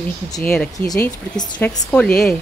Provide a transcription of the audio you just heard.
Vir com dinheiro aqui, gente, porque se tiver que escolher.